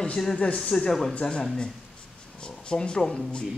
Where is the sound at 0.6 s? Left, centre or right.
Centre.